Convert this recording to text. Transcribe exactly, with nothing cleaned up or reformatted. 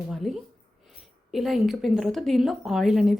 ఇలా ఇంకిపోయిన తర్వాత దీనిలో ఆయిల్ అనేది.